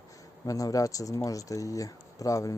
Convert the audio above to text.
Ви навряд чи зможете її правильно.